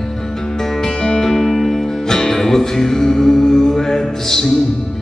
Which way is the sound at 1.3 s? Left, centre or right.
Centre.